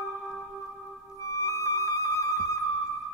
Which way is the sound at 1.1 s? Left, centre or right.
Left.